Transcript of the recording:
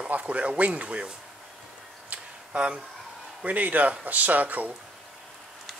I've called it a winged wheel. We need a circle.